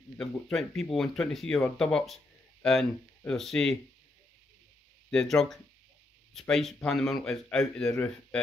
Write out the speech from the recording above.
They've got 20 people on 23-hour dub-ups, and as I say, the drug spice Panamint is out of the roof.